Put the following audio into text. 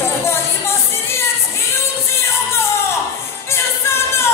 伊无是你的手足哦，别。